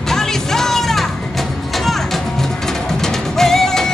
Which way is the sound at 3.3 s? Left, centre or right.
Centre.